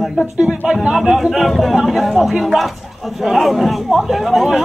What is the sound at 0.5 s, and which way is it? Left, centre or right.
Speech, centre.